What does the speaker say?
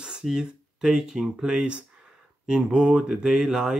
See taking place in broad daylight.